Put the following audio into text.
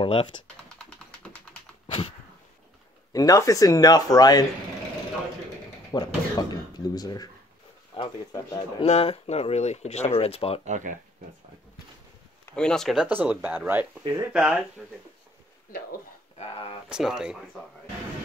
More left. Enough is enough, Ryan. What a fucking loser. I don't think it's that bad. Nah, not really. You just have a red spot. Okay, that's fine. I mean, Oscar, that doesn't look bad, right? Is it bad? No. It's nothing. It's all right.